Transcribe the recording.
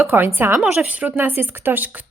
Do końca. A może wśród nas jest ktoś,